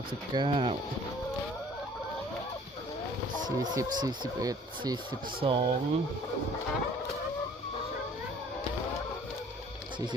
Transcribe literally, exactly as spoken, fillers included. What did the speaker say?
สิบเก้า สี่สิบ สี่สิบเอ็ด สี่สิบสอง สี่สิบ